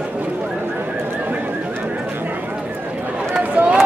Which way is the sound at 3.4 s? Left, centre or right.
Right.